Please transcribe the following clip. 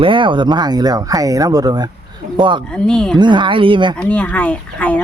แล้วสันมาห่างอีกแล้ว ให้น้ำรถเอาไหมบอก อันนี้ นึงหายลีไหม อันนี้ให้